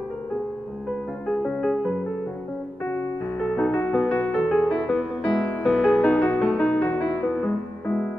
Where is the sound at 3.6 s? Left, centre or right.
Centre.